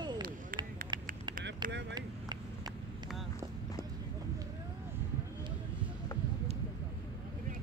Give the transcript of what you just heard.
खुला है भाई। हाँ।